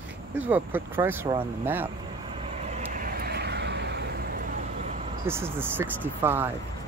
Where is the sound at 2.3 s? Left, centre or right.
Right.